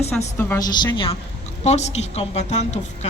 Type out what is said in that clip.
Stowarzyszenia Polskich Kombatantów.